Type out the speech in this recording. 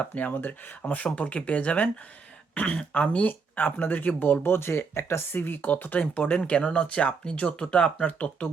আপনি আমার সম্পর্কে পেয়ে যাবেন। আমি আপনাদেরকে বলবো যে একটা সিভি কতটা ইম্পর্টেন্ট, কেননা হচ্ছে আপনি যতটা আপনার তথ্য।